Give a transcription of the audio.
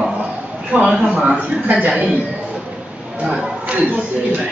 看完了干嘛？看讲义。自。